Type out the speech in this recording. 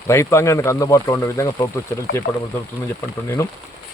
రైతాంగానికి అందుబాటులో ఉండే విధంగా ప్రభుత్వం చర్యలు చేపట్టడం జరుగుతుందని చెప్పంటున్నాను నేను.